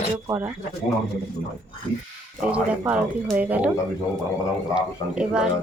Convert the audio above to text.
করা। এই যে দেখো আরতি হয়ে গেল। এবার।